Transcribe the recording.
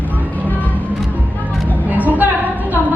네, 손가락 하트도 한번.